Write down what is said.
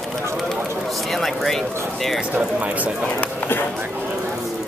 Stand like right there. I stood up in my excitement.